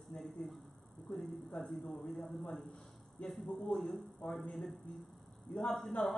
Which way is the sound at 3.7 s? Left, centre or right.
Left.